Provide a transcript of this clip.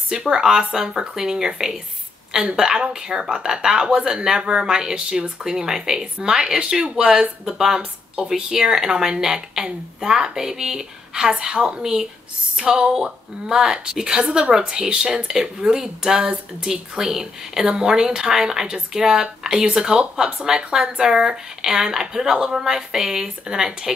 Super awesome for cleaning your face. But I don't care about that. That wasn't never my issue, was cleaning my face. My issue was the bumps over here and on my neck, and that baby has helped me so much. Because of the rotations, it really does deep clean. In the morning time, I just get up, I use a couple pumps of my cleanser, and I put it all over my face, and then I take